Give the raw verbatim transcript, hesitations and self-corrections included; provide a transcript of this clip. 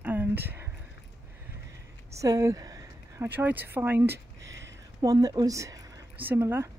And so I tried to find one that was similar.